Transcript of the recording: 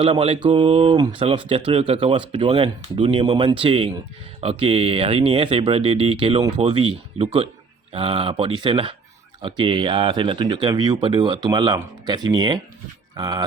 Assalamualaikum. Salam sejahtera kawan-kawan seperjuangan dunia memancing. Okey, hari ni saya berada di Kelong Fauzi, Lukut. Port Dickson lah. Okey, saya nak tunjukkan view pada waktu malam kat sini.